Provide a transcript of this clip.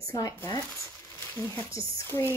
It's like that. And you have to squeeze.